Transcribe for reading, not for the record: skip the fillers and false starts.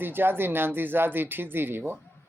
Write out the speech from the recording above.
ကြားသိနံသိစားသိထိသိတွေပေါ့။